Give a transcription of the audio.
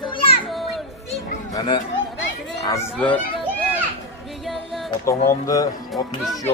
Mana azizlar, otaxonni 63.